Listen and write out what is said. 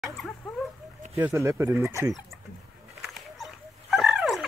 Here's a leopard in the tree.